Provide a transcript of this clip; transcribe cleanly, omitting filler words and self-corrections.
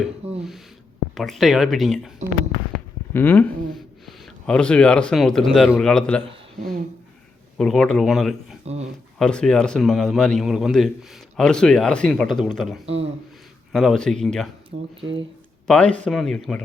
பட்டை கிளப்பிட்டீங்க. அறுசுவை அரசுன்னு ஒருத்தர் இருந்தார் ஒரு காலத்தில், ஒரு ஹோட்டல் ஓனர். அறுசுவை அரசுன்பாங்க. அது மாதிரி நீங்கள் உங்களுக்கு வந்து அறுசுவை அரசின் பட்டத்தை கொடுத்துடலாம். நல்லா வச்சுருக்கீங்க. ஓகே. பாயசம்லாம் நீங்கள் வைக்க மாட்டேன்.